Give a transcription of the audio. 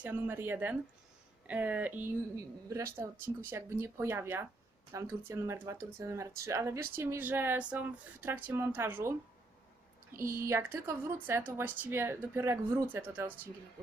Numer 1 i reszta odcinków się jakby nie pojawia. Tam Turcja numer 2, Turcja numer 3, ale wierzcie mi, że są w trakcie montażu i jak tylko wrócę, to właściwie dopiero jak wrócę, to te odcinki wypuszczę.